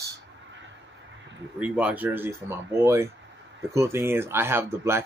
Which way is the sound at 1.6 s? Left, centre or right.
Centre.